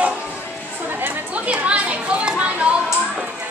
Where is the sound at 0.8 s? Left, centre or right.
Right.